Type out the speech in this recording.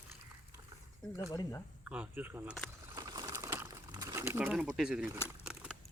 పడిందా? చూసుకున్నా. కడతను పుట్టేసేది నీకు.